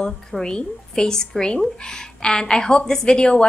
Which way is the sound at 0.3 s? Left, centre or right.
Centre.